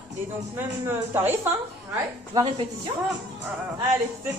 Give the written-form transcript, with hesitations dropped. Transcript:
Et donc même tarif, hein. Ouais. 20 répétitions. Allez, c'est